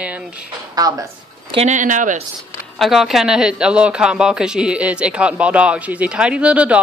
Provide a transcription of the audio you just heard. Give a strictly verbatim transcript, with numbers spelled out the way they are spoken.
And Albus. Kenna and Albus. I call Kenna a little cotton ball because she is a cotton ball dog. She's a tidy little dog.